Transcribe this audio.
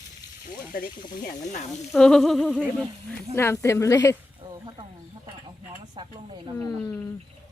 โอ้ยแต่เด็กมันก็บ่แห้งมันหนาม โอ้ น้ำเต็มเลย เออเขาต้องเอาหัวมาซักลงเลยเนาะแม่เนาะ อืม